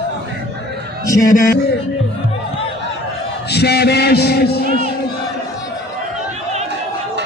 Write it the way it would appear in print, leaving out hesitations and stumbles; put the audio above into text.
शाबाश शाबाश।